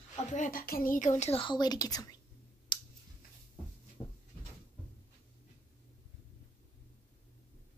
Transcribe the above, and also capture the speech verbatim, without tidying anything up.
I'll be right back. I need to go into the hallway to get something.